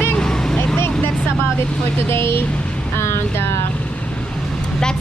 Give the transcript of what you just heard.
I think that's about it for today, and that's